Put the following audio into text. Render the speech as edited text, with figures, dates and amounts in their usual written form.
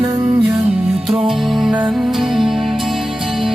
นั้นยังอยู่ตรงนั้น